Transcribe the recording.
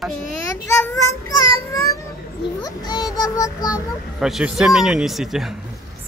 Это заказом. И вот это заказом. Короче, все меню несите.